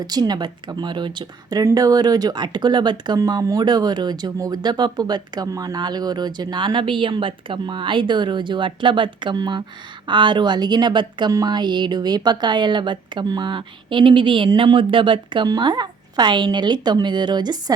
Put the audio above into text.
చిన్న బతుకమ్మ రోజు. రెండవ రోజు అటుకుల బతుకమ్మ, మూడవ రోజు ముద్దపప్పు బతుకమ్మ, నాలుగో రోజు నానబియ్యం బతుకమ్మ, ఐదో రోజు అట్ల బతుకమ్మ, 6 అలిగిన బతుకమ్మ, 7 వేపకాయల బతుకమ్మ, 8 ఎన్నముద్ద బతుకమ్మ, ఫైనల్లీ తొమ్మిదో రోజు.